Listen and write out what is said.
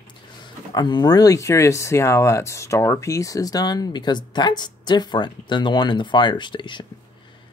I'm really curious to see how that star piece is done, because that's different than the one in the fire station.